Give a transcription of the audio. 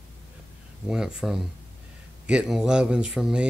Went from getting lovin's from me.